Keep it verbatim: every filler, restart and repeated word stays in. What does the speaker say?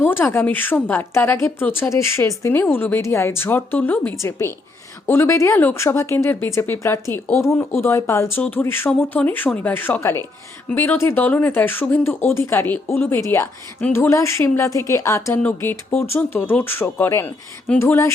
Vote আগামী সোমবার। তার আগে প্রচারের শেষ দিনে উলুবেড়িয়ায় ঝড় তুলল বিজেপি। উলুবেড়িয়া লোকসভা কেন্দ্রের বিজেপি প্রার্থী অরুণ উদয় পাল চৌধুরীর সমর্থনে শনিবার সকালে বিরোধী দলনেতা শুভেন্দু অধিকারী উলুবেড়িয়া ধুলা সিমলা থেকে আটান্ন গেট পর্যন্ত রোড শো করেন। ধুলা।